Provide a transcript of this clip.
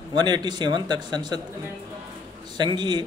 187 तक संसद की संघीय।